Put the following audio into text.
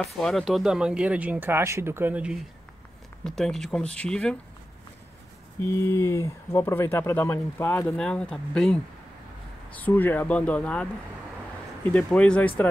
Fora toda a mangueira de encaixe do cano do tanque de combustível. E vou aproveitar para dar uma limpada nela, tá bem suja e abandonada. E depois a